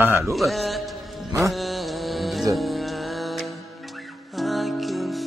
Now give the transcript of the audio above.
Look. Huh?